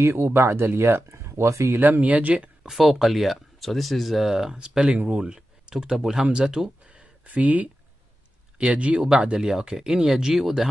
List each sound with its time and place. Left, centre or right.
0.0 s speech: right
1.3 s speech: right
1.8 s speech: right
2.7 s speech: centre
4.6 s speech: centre
7.2 s speech: right; by 10.7 s centre